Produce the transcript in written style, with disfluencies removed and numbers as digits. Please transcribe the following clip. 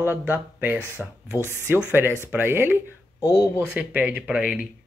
Da peça, você oferece para ele ou você pede para ele?